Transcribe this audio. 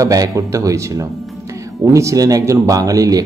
ব্যয় করতে হয়েছিল। উনি ছিলেন একজন বাঙালি।